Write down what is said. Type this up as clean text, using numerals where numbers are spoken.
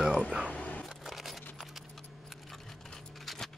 Out.